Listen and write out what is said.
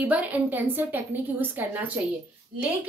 Labour intensive technique use करना चाहिए। लेकिन।